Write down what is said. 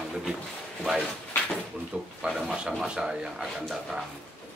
Lebih baik untuk pada masa-masa yang akan datang.